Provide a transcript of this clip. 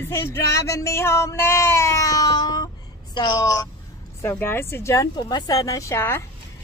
He's driving me home now. So guys, si John pumasa na siya.